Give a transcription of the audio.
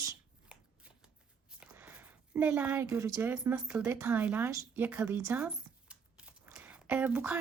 Neler göreceğiz? Nasıl detaylar yakalayacağız? Bu